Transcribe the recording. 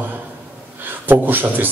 Pokušati.